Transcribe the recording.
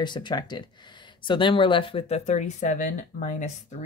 They're subtracted. So then we're left with the 37 minus 3.